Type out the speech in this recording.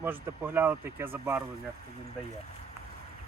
Можете поглянути, яке забарвлення він дає.